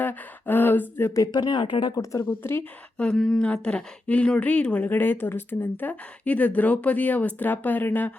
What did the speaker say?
ಪೇಪರ್ನೇ ಆಟ ಆಡಕ್ಕೆ ಕೊಡ್ತಾರೆ ಗೊತ್ತ್ರಿ, ಆ ಥರ. ಇಲ್ಲಿ ನೋಡ್ರಿ, ಇಲ್ಲಿ ಒಳಗಡೆ ತೋರಿಸ್ತೀನಂತ. ಇದು ದ್ರೌಪದಿಯ ವಸ್ತ್ರಾಪಹರಣ.